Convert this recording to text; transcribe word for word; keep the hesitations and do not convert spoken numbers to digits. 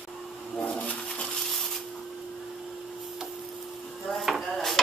Te voy a sacar la.